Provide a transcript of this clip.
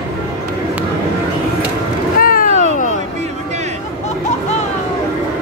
Oh! Beat him again.